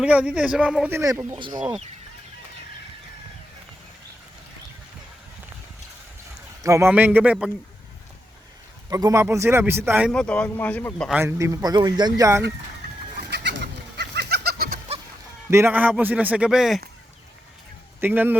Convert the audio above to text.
Halika, dito, sumama ko din eh. Pagbukas mo ko. Oh, mamayang gabi, pag humapon sila, bisitahin mo, tawag mo si Mag, baka hindi mo pa gawin dyan dyan. Hindi nakahapon sila sa gabi. Tingnan mo.